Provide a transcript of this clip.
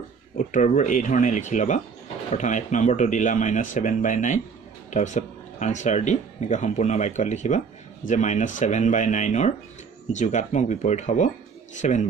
উত্তৰবোৰ এই ধৰণে লিখি ল'বা। প্ৰথম 1 নম্বৰটো দিলা -7/9, তাৰপিছত আনচাৰ দি এনেকৈ সম্পূৰ্ণ বাক্যত লিখিবা যে -7/9ৰ যোগাত্মক বিপৰীত হ'ব 7।